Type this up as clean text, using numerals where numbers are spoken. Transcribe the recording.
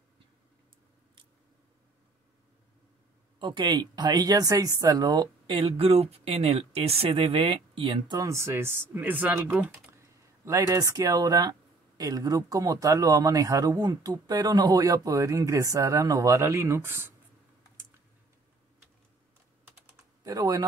Ok, ahí ya se instaló el GRUB en el SDB y entonces me salgo. La idea es que ahora el GRUB como tal lo va a manejar Ubuntu, pero no voy a poder ingresar a Nobara Linux. Pero bueno,